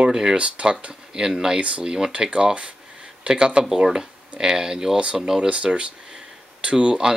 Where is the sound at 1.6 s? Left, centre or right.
Right.